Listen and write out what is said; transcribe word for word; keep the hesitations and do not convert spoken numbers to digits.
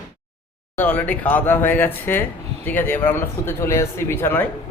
Already খাওয়া দাওয়া হয়ে গেছে, ঠিক আছে। এবার আমরা শুতে চলে এসেছি বিছানায়।